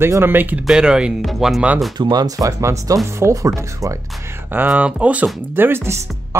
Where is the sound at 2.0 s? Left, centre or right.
Right.